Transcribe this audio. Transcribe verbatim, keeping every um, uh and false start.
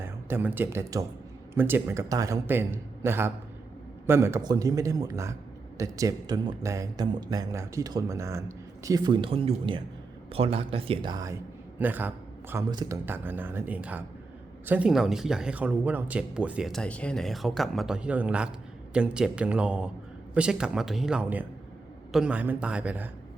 แต่มันเจ็บแต่จบ มันเจ็บเหมือนกับตายทั้งเป็นนะครับ มันเหมือนกับคนที่ไม่ได้หมดรัก แต่เจ็บจนหมดแรงแต่หมดแรงแล้วที่ทนมานาน ที่ฝืนทนอยู่เนี่ยเพราะรักและเสียดายนะครับ ความรู้สึกต่างๆนานานั่นเองครับ ฉะนั้นสิ่งเหล่านี้คืออยากให้เขารู้ว่าเราเจ็บปวดเสียใจแค่ไหนให้เขากลับมาตอนที่เรายังรัก ยังเจ็บยังรอ ไม่ใช่กลับมาตอนที่เราเนี่ย ต้นไม้มันตายไปแล้ว